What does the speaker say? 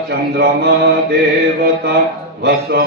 चंद्रमा देवता। वस्व।